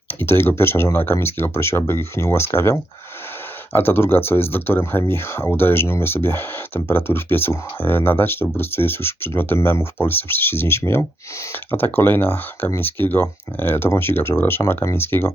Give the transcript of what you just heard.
I to jego pierwsza żona Kamińskiego prosiła, by ich nie ułaskawiał. A ta druga, co jest doktorem chemii, a udaje, że nie umie sobie temperatury w piecu nadać, to po prostu jest już przedmiotem memu w Polsce, wszyscy się z niej śmieją. A ta kolejna Kamińskiego, to Wąsika, przepraszam, a Kamińskiego.